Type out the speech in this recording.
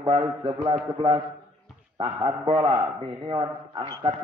Kembali 11-11. Tahan bola Minion angkat.